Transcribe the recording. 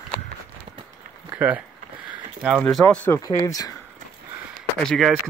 Okay. Now there's also caves, as you guys can